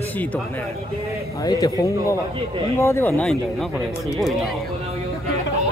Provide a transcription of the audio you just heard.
シートもね、あえて本革ではないんだよな、これ。すごいな。